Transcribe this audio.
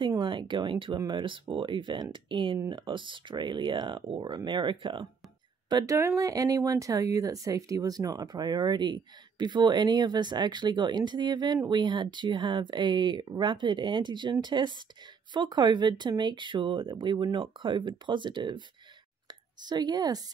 Like going to a motorsport event in Australia or America. But don't let anyone tell you that safety was not a priority. Before any of us actually got into the event, we had to have a rapid antigen test for COVID to make sure that we were not COVID positive. So yes,